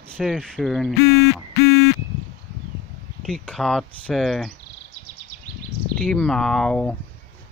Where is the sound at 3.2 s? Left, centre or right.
Centre.